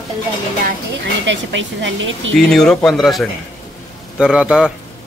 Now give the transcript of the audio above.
झालेला आहे आणि त्याचे पैसे झाले 3 युरो 15 सेंट. तर आता.